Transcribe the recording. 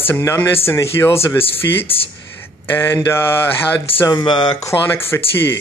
Some numbness in the heels of his feet, and had some chronic fatigue.